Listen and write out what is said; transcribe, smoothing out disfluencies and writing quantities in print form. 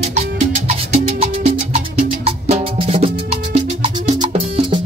(no speech)